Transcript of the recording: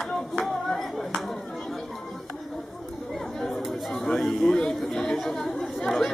Là, ils font.